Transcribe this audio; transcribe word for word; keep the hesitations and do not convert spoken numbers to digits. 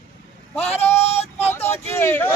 ભારત માતા કી.